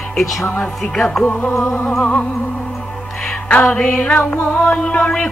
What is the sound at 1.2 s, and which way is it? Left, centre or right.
Music, left.